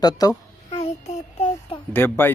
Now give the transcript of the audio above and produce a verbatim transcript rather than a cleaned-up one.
వస్తావు? దెబ్బ.